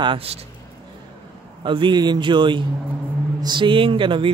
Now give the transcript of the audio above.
Past. I really enjoy seeing and I really